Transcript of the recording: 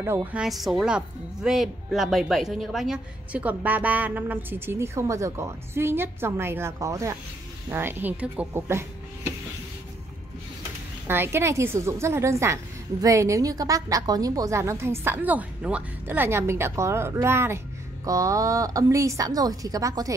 Đầu hai số là V là 77 thôi nha các bác nhé. Chứ còn 33, 55, 99 thì không bao giờ có. Duy nhất dòng này là có thôi ạ. Đấy, hình thức của cục đây. Đấy, cái này thì sử dụng rất là đơn giản. Về nếu như các bác đã có những bộ dàn âm thanh sẵn rồi, đúng không ạ? Tức là nhà mình đã có loa này, có âm ly sẵn rồi thì các bác có thể.